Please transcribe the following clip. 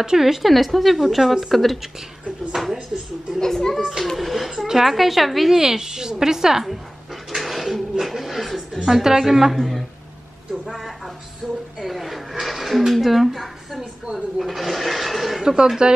Че вижте, наистина се получават кадрички. Чакай, ще видиш. Спри са. Он трябва да ги махна. Това е абсурд, Елена. Да. Как съм искала да го Тук отзади.